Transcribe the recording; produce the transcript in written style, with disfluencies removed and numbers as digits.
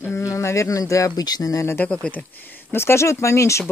Ну, наверное, для обычной, наверное, да, какой-то. Ну, скажи, вот поменьше.